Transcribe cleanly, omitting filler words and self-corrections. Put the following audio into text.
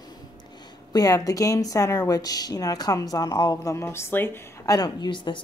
We have the game center, which, you know, it comes on all of them mostly. I don't use this.